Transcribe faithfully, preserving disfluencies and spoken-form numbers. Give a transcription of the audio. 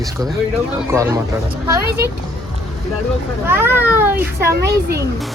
తీసుకో, call మాట్లాడాలి. How is it? Wow, it's amazing.